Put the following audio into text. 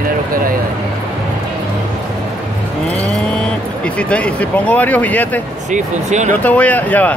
Dinero que era ahí. Y si pongo varios billetes. Sí, funciona. Yo te voy a... Ya va.